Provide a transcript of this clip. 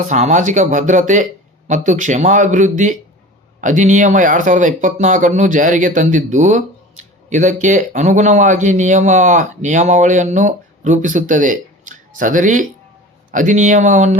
ಸಾಮಾಜಿಕ ಭದ್ರತೆ ಮತ್ತು ಕ್ಷೇಮಾಭಿವೃದ್ಧಿ ಅಧಿನಿಯಮ 2024ನ್ನು ಜಾರಿಗೆ ತಂದಿದ್ದು, ಇದಕ್ಕೆ ಅನುಗುಣವಾಗಿ ನಿಯಮಾವಳಿಯನ್ನು ರೂಪಿಸುತ್ತದೆ. ಸದರಿ ಅಧಿನಿಯಮವನ್ನು.